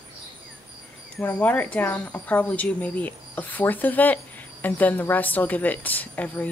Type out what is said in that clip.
When I water it down, I'll probably do maybe a fourth of it, and then the rest I'll give it every